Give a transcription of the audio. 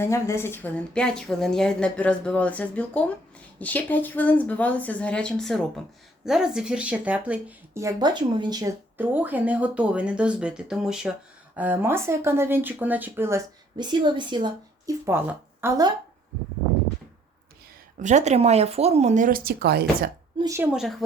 Зайняв 10 хвилин. 5 хвилин ягідне пюре збивалося з білком і ще 5 хвилин збивалося з гарячим сиропом. Зараз зефір ще теплий, і, як бачимо, він ще трохи не готовий, не дозбитий, тому що маса, яка на вінчику начепилась, висіла-висіла і впала. Але вже тримає форму, не розтікається. Ну, ще може хвилин.